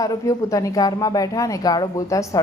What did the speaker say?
આરોપીઓ પોતાની કારમાં બેઠા અને ગાળો બોલતા સ્થળ.